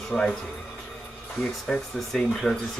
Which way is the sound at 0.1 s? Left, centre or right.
Centre.